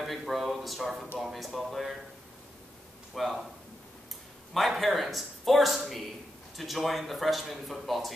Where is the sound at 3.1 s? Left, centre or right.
Centre.